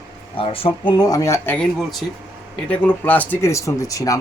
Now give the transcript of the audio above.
আর সম্পূর্ণ আমি অ্যাগেইন বলছি, এটা কোনো প্লাস্টিকের স্টোন দিচ্ছি না।